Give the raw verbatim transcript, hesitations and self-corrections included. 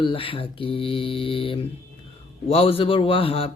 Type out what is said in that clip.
হাকিম। Wow জবর ওয়াহা।